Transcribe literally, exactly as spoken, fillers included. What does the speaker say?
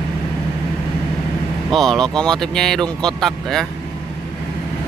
Oh, lokomotifnya hidung kotak ya.